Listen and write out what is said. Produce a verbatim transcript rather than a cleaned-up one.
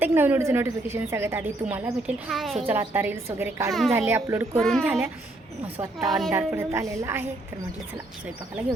प्रत्येक नवीन व्हिडिओचं नोटिफिकेशन सगळ्यात आधी तुम्हाला भेटेल. सो चला, आता रील्स वगैरे काढून झाले, अपलोड करून झाल्या. सो आत्ता अंधार पडत आलेला आहे, तर म्हटलं चला स्वयंपाकाला घेऊ.